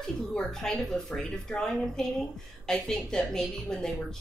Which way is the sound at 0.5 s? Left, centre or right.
Centre.